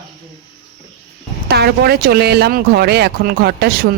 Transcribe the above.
তারপরে চলে এলাম ঘরে। এখন ঘরটা সুন্দর।